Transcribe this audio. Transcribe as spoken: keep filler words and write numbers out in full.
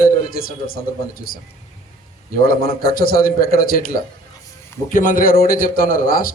Delivery చేసినటువంటి సందర్భాన్ని చూసాం. ఇవాళ మనం కక్ష సాధింపు ఎక్కడా చేయట్లా. ముఖ్యమంత్రి గారు ఒకటే చెప్తా ఉన్నారు, రాష్ట్ర.